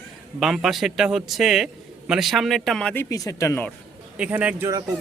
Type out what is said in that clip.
বাম পাশেরটা হচ্ছে মানে সামনেরটা মাদি, পিছেরটা নর। এখানে এক জোড়া।